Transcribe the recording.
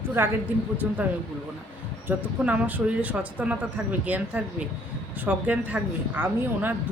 মৃত্যুর আগের দিন পর্যন্ত আমি ভুলবো না। যতক্ষণ আমার শরীরে সচেতনতা থাকবে, জ্ঞান থাকবে, সজ্ঞান থাকবে, আমি ওনার।